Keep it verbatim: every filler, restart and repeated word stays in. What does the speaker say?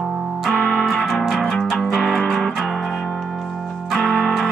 (no speech)